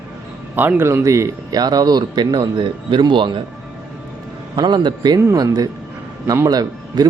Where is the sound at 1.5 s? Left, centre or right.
Right.